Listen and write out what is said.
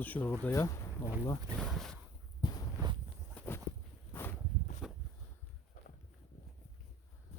Çalışıyor burada ya. Vallahi.